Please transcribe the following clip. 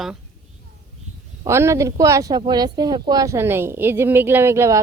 অন্যদিন কুয়াশা পড়ে, আজকে কুয়াশা নেই, এই যে মেঘলা মেঘলা ভাব।